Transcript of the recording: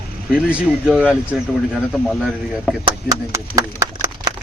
పిలిచి ఉద్యోగాలు ఇచ్చినటువంటి ఘనత మల్లారెడ్డి గారికి తగ్గిందని చెప్పి.